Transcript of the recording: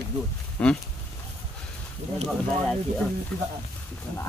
Ừ.